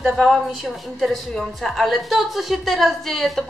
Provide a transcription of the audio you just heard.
Wydawała mi się interesująca, ale to, co się teraz dzieje, to